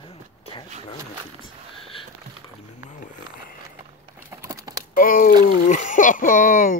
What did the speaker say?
Cat lines. Put them in my well. Oh!